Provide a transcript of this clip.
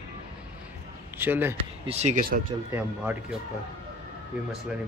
चलें इसी के साथ चलते हैं हम मार्ट के ऊपर, कोई मसला नहीं।